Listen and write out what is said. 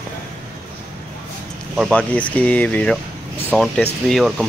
और बाकी इसकी साउंड टेस्ट भी और।